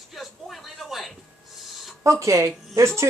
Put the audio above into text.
Just boiling away. Okay, there's two.